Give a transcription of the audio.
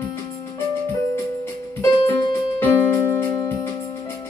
(no speech)